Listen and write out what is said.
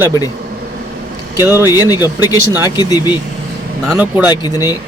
ಬಿಡಿ. ಕೆಲವರು ಏನೀಗ ಅಪ್ಲಿಕೇಶನ್ ಹಾಕಿದ್ದೀವಿ, ನಾನು ಕೂಡ ಹಾಕಿದ್ದೀನಿ.